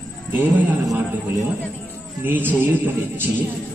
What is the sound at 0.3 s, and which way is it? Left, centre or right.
Speech, right.